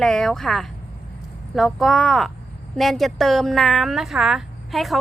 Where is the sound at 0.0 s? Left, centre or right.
Centre.